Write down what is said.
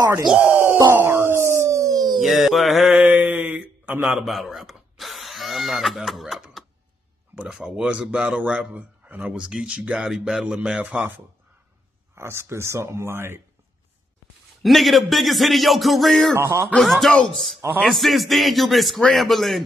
Bars. Yeah. But hey, I'm not a battle rapper. I'm not a battle rapper. But if I was a battle rapper and I was Geechi Gotti battling Math Hoffa, I spit something like, nigga, the biggest hit of your career was Dose. And since then, you've been scrambling.